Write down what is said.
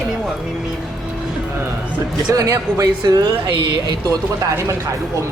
มีหมวกมี ซึ่งอันเนี้ยกูไปซื้อไอตัวตุ๊กตาที่มันขายลูกอม